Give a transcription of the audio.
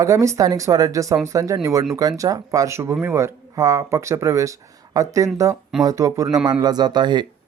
आगामी स्थानिक स्वराज्य संस्थांच्या निवडणुकांच्या पार्श्वभूमीवर हा पक्षप्रवेश अत्यंत महत्त्वपूर्ण मानला जात आहे.